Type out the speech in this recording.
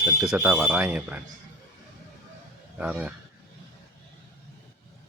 Set செட்டாக வர்றாங்க friends. பாருங்க.